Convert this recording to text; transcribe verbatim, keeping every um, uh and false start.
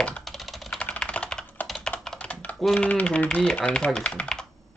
꾼 굴비 안 사겠음.